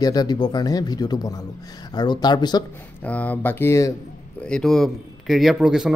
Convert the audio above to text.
এটা দিবৰ কাৰণেহে ভিডিঅ'টো বনালোঁ। আৰু তাৰপিছত বাকী এইটো কেৰিয়াৰ প্ৰগ্ৰেশ্যনৰ।